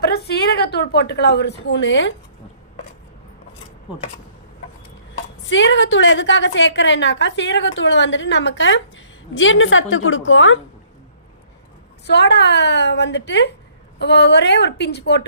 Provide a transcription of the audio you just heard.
அப்புறம் சீரகத்தூள் போட்டுக்கலாம் ஒரு ஸ்பூனு. சீரகத்தூள் எதுக்காக சேர்க்குறேன்னாக்கா, சீரகத்தூள் வந்துட்டு நமக்கு ஜீரண சத்து கொடுக்கும். சோடா வந்துட்டு ஒரே ஒரு பிஞ்ச் போட்டு.